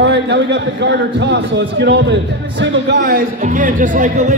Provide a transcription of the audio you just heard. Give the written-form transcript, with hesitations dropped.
All right, now we got the garter toss, so let's get all the single guys, again, just like the ladies.